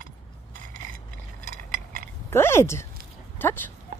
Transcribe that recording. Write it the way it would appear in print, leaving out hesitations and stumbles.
Good. Touch.